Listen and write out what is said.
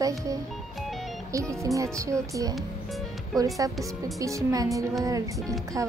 देखिए ये कितनी अच्छी होती है और सब इस पे पीछे मैनुअल वगैरह लिखा।